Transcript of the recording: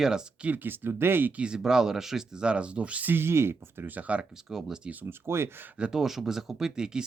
Ще раз, кількість людей, які зібрали рашисти зараз вздовж всієї, повторюся, Харківської області і Сумської, для того, щоб захопити якісь.